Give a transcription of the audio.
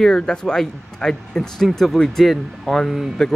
Here, that's what I instinctively did on the